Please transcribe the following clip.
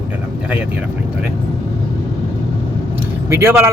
Hotel আমি দেখাইয়া দিয়ার আপনাইন্তরে। ভিডিও ভালা।